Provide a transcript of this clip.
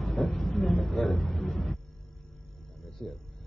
Ναι. Βέβαια.